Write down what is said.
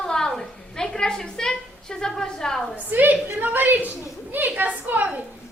Найкраще все, що забажали. Світлі новорічні, дні казкові.